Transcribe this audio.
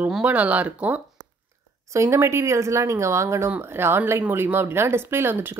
ரொம்ப நல்லாயிருக்கும். ஸோ இந்த மெட்டீரியல்ஸ்லாம் நீங்கள் வாங்கணும் ஆன்லைன் மூலிமா அப்படின்னா டிஸ்பிளேல வந்துட்டு.